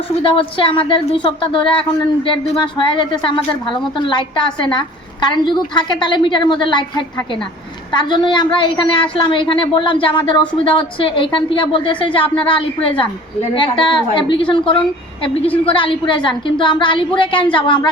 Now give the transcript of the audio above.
অসুবিধা হচ্ছে আমাদের 2 সপ্তাহ ধরে, এখন 1.5-2 মাস হয়ে যেতেছে, আমাদের ভালো মতন লাইটটা আসে না। কারেন্ট যদি থাকে তাহলে মিটারের মধ্যে লাইট ফাইট থাকে না। তার জন্যই আমরা এইখানে আসলাম। এইখানে বললাম যে আমাদের অসুবিধা হচ্ছে। এইখান থেকে বলতেছে যে আপনারা আলিপুরে যান, একটা অ্যাপ্লিকেশন করুন, অ্যাপ্লিকেশন করে আলিপুরে যান। কিন্তু আমরা আলিপুরে কেন যাবো? আমরা